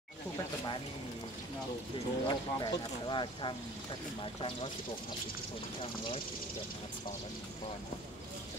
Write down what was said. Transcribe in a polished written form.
คู่เพชรสมัยนี่ โชว์ความ 118นะครับแต่ว่าช่างเพชรสมัยช่าง116ครับอิทธิพลช่าง117นะครับต่อกัน1 ปอนด์นะครับ